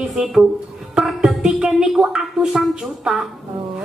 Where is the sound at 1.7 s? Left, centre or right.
Centre.